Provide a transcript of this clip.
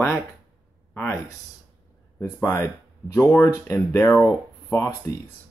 Black Ice. It's by George and Daryl Fosties.